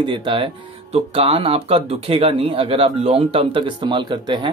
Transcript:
देता है, तो कान आपका दुखेगा नहीं अगर आप लॉन्ग टर्म तक इस्तेमाल करते हैं।